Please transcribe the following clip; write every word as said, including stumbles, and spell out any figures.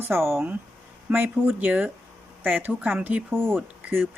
สอง ไม่พูดเยอะ แต่ทุกคำที่พูดคือ